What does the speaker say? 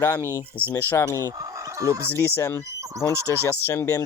Z myszami lub z lisem, bądź też jastrzębiem.